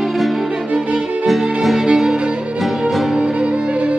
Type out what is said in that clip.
(no speech)